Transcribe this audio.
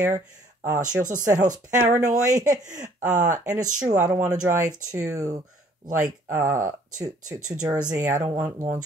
She also said I was paranoid. And it's true. I don't want to drive to Jersey. I don't want long